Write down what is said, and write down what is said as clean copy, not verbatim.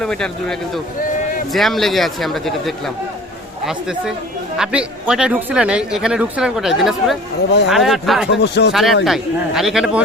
Kilometre দূরে কিন্তু jam লেগে আছে, আমরা যেটা দেখলাম আসতেছে। আপনি কয়টায় ঢুকছিলেন এখানে? ঢুকছিলেন কয়টায় দিনাজপুরে? আরে ভাই, আমাদের খুব সমস্যা হচ্ছে। 8:30টায়। আর এখানে?